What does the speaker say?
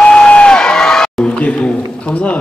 이게 뭐 감사.